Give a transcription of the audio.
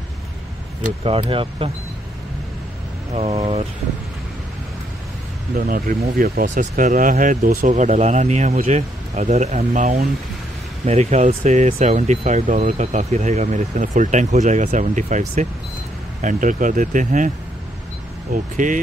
ये कार्ड है आपका और do not remove, ये प्रोसेस कर रहा है। 200 का डलाना नहीं है मुझे। अदर अमाउंट मेरे ख्याल से $75 का काफ़ी रहेगा मेरे इसके अंदर, फुल टैंक हो जाएगा 75 से। एंटर कर देते हैं, ओके।